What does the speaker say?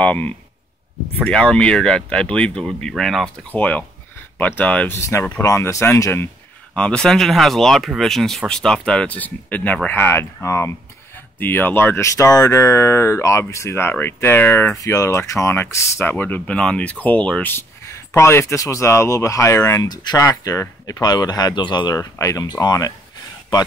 For the hour meter that I believed it would be ran off the coil, but it was just never put on this engine. This engine has a lot of provisions for stuff that it never had. The larger starter, obviously that right there, a few other electronics that would have been on these Kohlers. Probably if this was a little bit higher end tractor, it probably would have had those other items on it. But